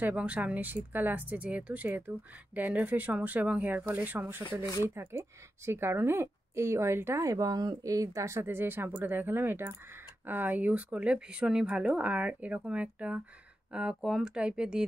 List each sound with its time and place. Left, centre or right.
0.0 s speech: centre
4.8 s speech: right
7.3 s speech: right; by 14.9 s centre